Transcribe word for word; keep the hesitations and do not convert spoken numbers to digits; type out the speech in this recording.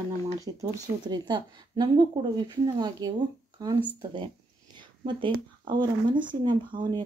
ಮಾಡಿಸಿ ತೋರಿಸೋದ್ರಿಂದ ನಮಗೂ ಕೂಡ ವಿಭಿನ್ನವಾಗಿ ಅವು ಕಾಣಿಸ್ತದೆ. ಮತ್ತು ಅವರ ಮನಸ್ಸಿನ ಭಾವನೆಯ.